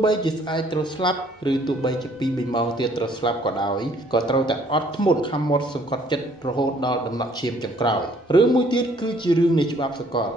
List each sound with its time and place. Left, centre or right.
0.0 s speech: centre